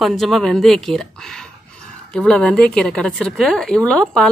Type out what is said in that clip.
கொஞ்சமாக வெந்தயக்கீரை, இவ்வளோ வெந்தயக்கீரை கிடச்சிருக்கு. இவ்வளோ.